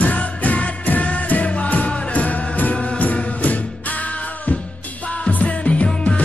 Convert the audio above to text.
That dirty water. Oh, Boston, you're my.